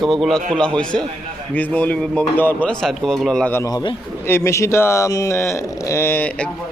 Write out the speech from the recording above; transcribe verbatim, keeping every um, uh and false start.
কভারগুলো খোলা হয়েছে, grease Mobil Mobil দেওয়ার পরে সাইড কভারগুলো লাগানো হবে। এই মেশিনটা।